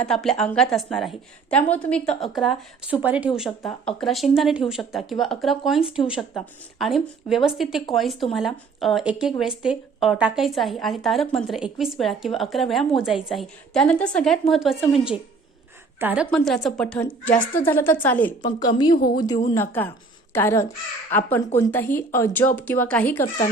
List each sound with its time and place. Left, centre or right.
0.0 s a woman's voice: centre
5.8 s speech: left
6.1 s a woman's voice: centre